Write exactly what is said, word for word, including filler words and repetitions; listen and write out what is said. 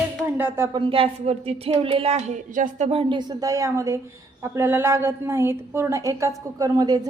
भांडं आता आपण गॅसवरती ठेवलेलं आहे. जास्त भांडीसुद्धा यामध्ये आपल्याला लागत नाहीत, पूर्ण एकाच कुकरमध्ये.